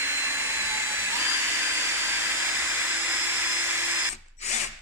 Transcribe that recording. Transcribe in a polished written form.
(no speech)